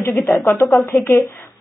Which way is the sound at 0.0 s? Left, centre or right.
Left.